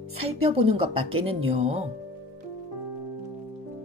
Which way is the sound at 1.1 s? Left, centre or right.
Right.